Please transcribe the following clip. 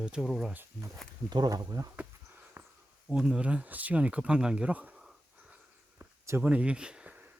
저쪽으로 올라가셨습니다. 좀 돌아가고요. 오늘은 시간이 급한 관계로 저번에 이